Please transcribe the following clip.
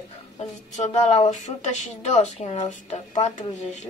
Ți-o da la 100 și dă skin la 140.